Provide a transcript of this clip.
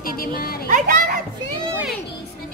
Di Mare. I gotta see.